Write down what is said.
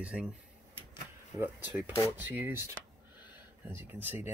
We've got two ports used, as you can see down.